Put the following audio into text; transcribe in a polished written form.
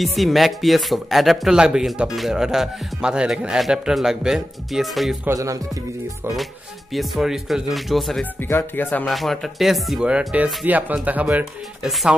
PC, Mac, PS4 adapter লাগবে কিন্তু আপনাদের, এটা মাথায় রাখেন, অ্যাডাপ্টার লাগবে PS4 use করার জন্য। আমি তো টিভি ইউজ করবো, PS4 use করার জন্য জোস একটা স্পিকার, ঠিক আছে। আমরা এখন একটা টেস্ট দিব, একটা টেস্ট দিয়ে আপনাদের দেখাবো সাউন্ড।